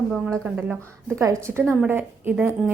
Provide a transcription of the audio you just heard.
സംഭവങ്ങളൊക്കെ ഉണ്ടല്ലോ, അത് കഴിച്ചിട്ട് നമ്മുടെ ഇത്.